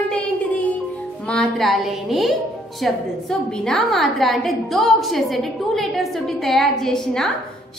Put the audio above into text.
అంటే ఏంటిది? మాత్ర లేని శబ్ద్. సో బినా మాత్ర అంటే దో అక్షర్స్, అంటే 2 లెటర్స్ తోటి తయారు చేసిన.